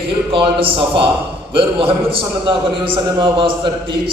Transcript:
Hill called Safa, where Muhammad sallallahu alaihi wasallam was the teacher.